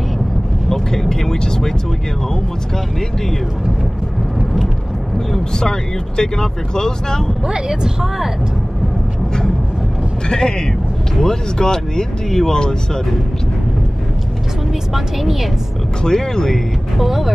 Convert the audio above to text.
Okay, can we just wait till we get home? What's gotten into you? You sorry, you're taking off your clothes now? What? It's hot. Babe, what has gotten into you all of a sudden? I just want to be spontaneous. Clearly. Pull over.